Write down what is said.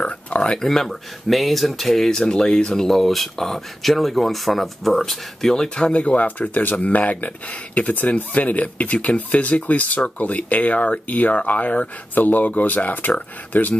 All right, remember, mays and tays and lays and lows generally go in front of verbs. The only time they go after it, there's a magnet. If it's an infinitive, if you can physically circle the AR, ER, IR, the lo goes after. There's